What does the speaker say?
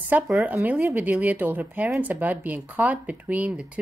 Supper, Amelia Bedilia told her parents about being caught between the